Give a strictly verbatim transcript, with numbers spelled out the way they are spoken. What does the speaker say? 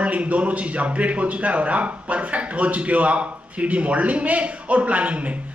दोनों चीज अपग्रेड हो चुका है और आप परफेक्ट हो चुके हो आप three D modelling में और प्लानिंग में।